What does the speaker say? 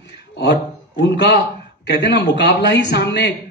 और उनका कहते हैं ना मुकाबला ही सामने।